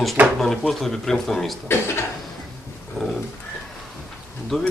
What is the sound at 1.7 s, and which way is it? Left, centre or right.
Speech, left.